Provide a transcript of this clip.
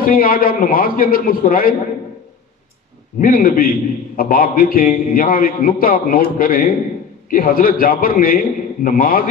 आज आप नमाज के अंदर मुस्कुराए। मेरे नबी, अब आप देखें, यहां एक नुक्ता आप नोट करें कि हजरत जाबर ने नमाज।